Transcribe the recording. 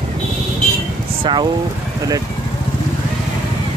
Sahu.